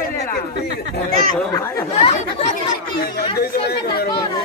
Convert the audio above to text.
Yo hice eso, pero.